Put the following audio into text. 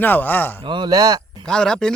వినావా? లే. కాదురా.